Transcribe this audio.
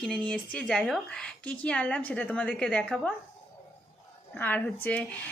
কিনে নিয়ে এসেছি। যাই হোক, কী কী আনলাম সেটা তোমাদেরকে দেখাবো। আর হচ্ছে।